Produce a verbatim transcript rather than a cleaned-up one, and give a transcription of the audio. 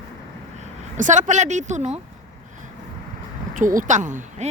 Ang sarap pala dito, no? Utang.